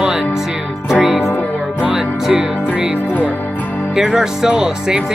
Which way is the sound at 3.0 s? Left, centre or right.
Left.